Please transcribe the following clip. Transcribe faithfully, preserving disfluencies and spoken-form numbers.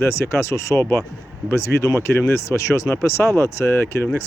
Десь якась особа без відома керівництва щось написала, це керівник.